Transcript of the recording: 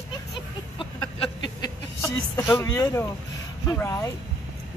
She's a weirdo. Alright.